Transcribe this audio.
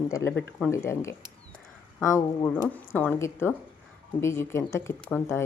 ಅಂತೆಲ್ಲ ಬಿಟ್ಕೊಂಡಿದೆ ಹಂಗೆ. ಆ ಹೂಗಳು ಒಣಗಿತ್ತು, ಬೀಜಕ್ಕೆ ಅಂತ ಕಿತ್ಕೊತಾ.